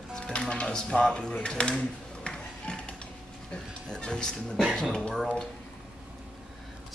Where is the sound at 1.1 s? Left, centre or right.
Left.